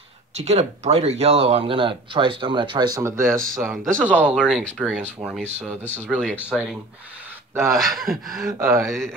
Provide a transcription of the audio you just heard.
To get a brighter yellow, I'm gonna try some of this. This is all a learning experience for me, so this is really exciting.